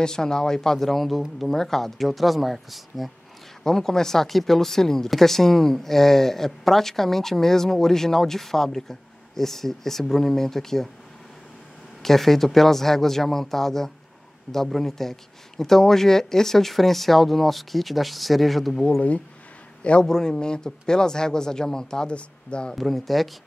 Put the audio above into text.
Convencional aí padrão do mercado, de outras marcas, né? Vamos começar aqui pelo cilindro. Fica assim, é praticamente mesmo original de fábrica, esse brunimento aqui, ó, que é feito pelas réguas diamantadas da Brunitek. Então hoje esse é o diferencial do nosso kit, da cereja do bolo aí, é o brunimento pelas réguas adiamantadas da Brunitek.